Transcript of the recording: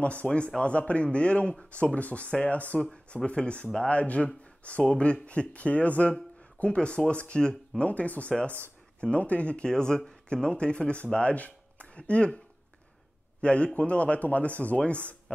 Informações, elas aprenderam sobre sucesso, sobre felicidade, sobre riqueza, com pessoas que não têm sucesso, que não têm riqueza, que não têm felicidade. E aí, quando ela vai tomar decisões,